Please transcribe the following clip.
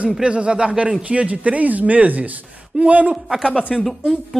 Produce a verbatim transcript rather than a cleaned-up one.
Empresas a dar garantia de três meses. Um ano acaba sendo um plus.